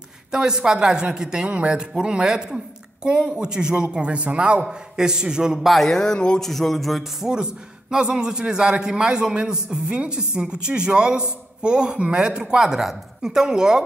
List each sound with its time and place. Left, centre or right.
0.3 s a woman's voice: centre
5.7 s speech: centre
6.4 s speech: centre
7.9 s a woman's voice: centre